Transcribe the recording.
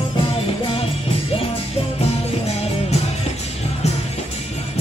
Hare Rama, Rama Rama, Hare Hare.